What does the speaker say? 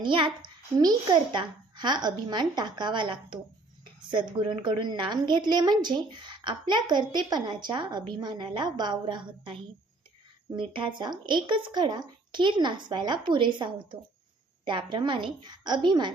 यात मी करता हा अभिमान टाकावा लागतो. सद्गुरूंकडून नाम घेतले म्हणजे आपल्या कर्तेपणाच्या अभिमानाला वाव राहत नाही. मिठाचा एकच खडा खीर नासवायला पुरेसा होतो, त्याप्रमाणे अभिमान.